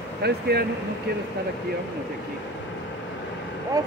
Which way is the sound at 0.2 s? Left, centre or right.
Right.